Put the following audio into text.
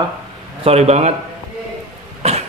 Sorry banget.